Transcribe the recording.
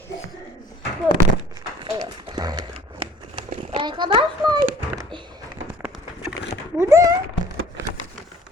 Evet. Arkadaşlar. Bu ne?